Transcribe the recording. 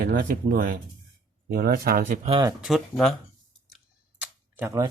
110หน่วย อยู่135ชุดเนาะ จาก